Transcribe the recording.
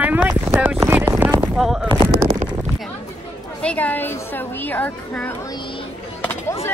I'm like so scared it's gonna fall over. Okay. Hey guys, so we are currently